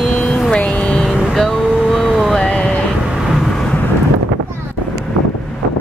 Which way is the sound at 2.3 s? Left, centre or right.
Left.